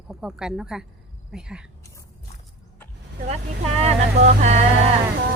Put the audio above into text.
พร้อมๆกันเนาะค่ะ ไปค่ะ สวัสดีค่ะน้าปอค่ะ